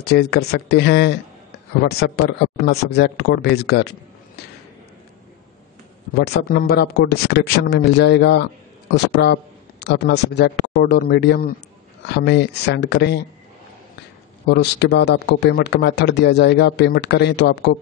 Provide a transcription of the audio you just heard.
Purchase कर सकते हैं व्हाट्सएप पर अपना सब्जेक्ट कोड भेजकर। व्हाट्सएप नंबर आपको डिस्क्रिप्शन में मिल जाएगा, उस पर आप अपना सब्जेक्ट कोड और मीडियम हमें सेंड करें और उसके बाद आपको पेमेंट का मेथड दिया जाएगा। पेमेंट करें तो आपको।